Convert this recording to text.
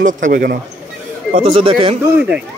লোক থাকবে কেন? অথচ দেখেন।